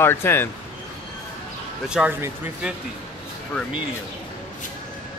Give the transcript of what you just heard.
$1.10. They charged me $3.50 for a medium.